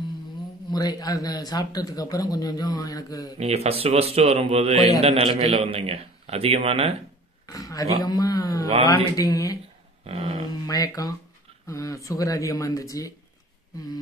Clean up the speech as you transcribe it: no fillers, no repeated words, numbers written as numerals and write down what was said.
முறை அதை சாப்பிட்டதுக்கு அப்புறம் கொஞ்சம் கொஞ்சம் எனக்கு. நீங்கள் ஃபஸ்ட்டு வரும்போது எந்த நிலைமையில வந்தீங்க? அதிகமாக வாமிட்டிங்கு, மயக்கம், சுகர் அதிகமாக இருந்துச்சு.